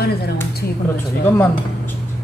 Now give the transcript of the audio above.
하는 사람 엄청 이것만 그렇죠. 좋아해. 이것만.